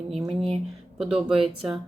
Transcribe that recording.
Мені подобається.